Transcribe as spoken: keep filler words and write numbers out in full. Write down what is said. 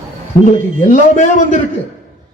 உங்களுக்கு எல்லாமே வந்திருக்கு.